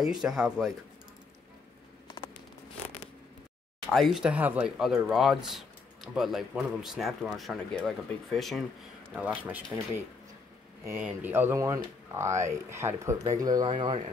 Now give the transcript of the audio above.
I used to have like other rods, but like one of them snapped when I was trying to get like a big fish in, and I lost my spinnerbait. And the other one, I had to put regular line on, and